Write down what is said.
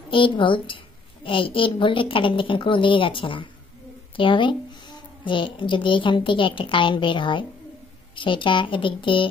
8 volt, এই 8 ভোল্টের current দেখেন কোনো দিকে যাচ্ছে না। কীভাবে? যে যদি এইখান থেকে একটা কারেন্ট বের হয়, সেটা এদিক দিয়ে।